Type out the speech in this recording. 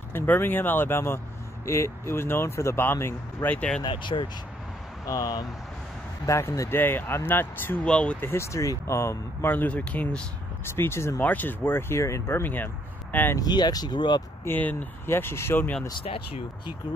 In Birmingham, Alabama, it was known for the bombing right there in that church back in the day. I'm not too well with the history. Martin Luther King's speeches and marches were here in Birmingham. And he actually grew up in, he actually showed me on the statue.